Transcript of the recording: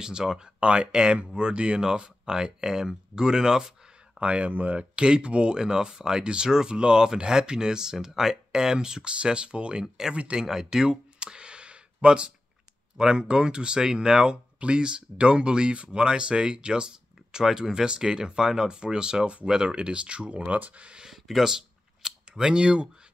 Are I am worthy enough, I am good enough, I am capable enough, I deserve love and happiness, and I am successful in everything I do. But what I'm going to say now, please don't believe what I say, just try to investigate and find out for yourself whether it is true or not. Because when you